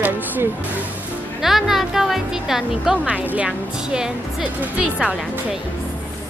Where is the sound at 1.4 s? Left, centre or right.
Centre.